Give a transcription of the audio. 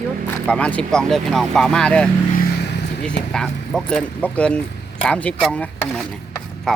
ประมาณ 10 กล่องเด้อพี่น้องฝ่ามาเด้อ10 20 3บ่เกิน30 กล่องนะทั้งหมดเนี่ย